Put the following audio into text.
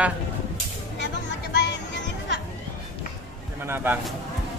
Abang mau cobain yang ini nggak? Gimana, Bang?